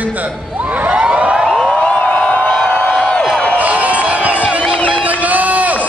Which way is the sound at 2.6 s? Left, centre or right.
Left.